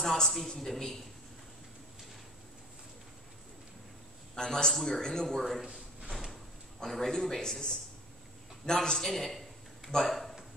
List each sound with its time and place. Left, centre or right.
0.0 s a man's voice: centre
4.4 s a man's voice: centre
5.4 s a man's voice: centre
5.7 s drawer open or close: right
6.8 s a man's voice: centre
8.6 s a man's voice: centre